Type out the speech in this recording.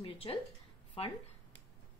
Mutual fund.